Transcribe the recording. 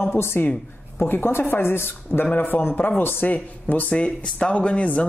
Possível. Porque quando você faz isso da melhor forma para você, você está organizando.